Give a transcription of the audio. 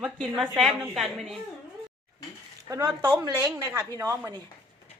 มากินมาแซ่บนำกันมื้อนี้ เพิ่นว่าต้มเล้งนะคะพี่น้องมื้อนี้